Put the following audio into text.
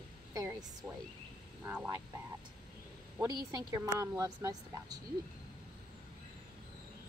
Very sweet. I like that. What do you think your mom loves most about you?